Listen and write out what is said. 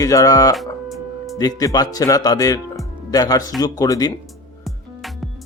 যারা দেখতে পাচ্ছে না তাদের দেখার সুযোগ করে দিন।